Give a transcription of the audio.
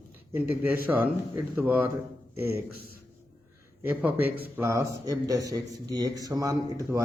Integration e to the power x f of x plus f dash x dx সমান e to the power.